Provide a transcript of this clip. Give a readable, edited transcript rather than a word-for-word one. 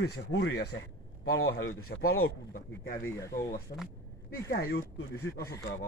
Se hurja se palohälytys ja palokuntakin kävi ja tollasta. Mikä juttu, niin sit asutaan vaan.